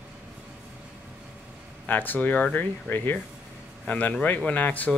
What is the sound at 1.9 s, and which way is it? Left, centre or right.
Speech, left.